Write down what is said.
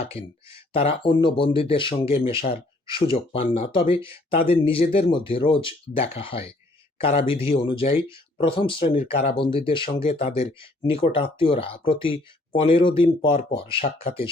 থাকেন। তারা অন্য বন্দীদের সঙ্গে মেশার সুযোগ পান না, তবে তাদের নিজেদের মধ্যে রোজ দেখা হয়। কারাবিধি অনুযায়ী প্রথম শ্রেণীর কারাবন্দীদের সঙ্গে তাদের নিকট আত্মীয়রা প্রতি 15 দিন পর পর সাক্ষাতের।